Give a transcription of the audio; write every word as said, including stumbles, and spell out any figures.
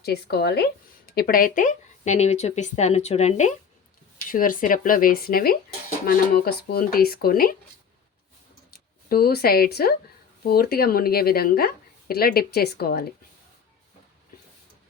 చేసుకోవాలి. ఇప్పుడైతే నేను ఇవి చూపిస్తాను చూడండి. షుగర్ సిరప్లో వేసినవి మనం ఒక స్పూన్ తీసుకొని టూ సైడ్స్ పూర్తిగా మునిగే విధంగా ఇట్లా డిప్ చేసుకోవాలి.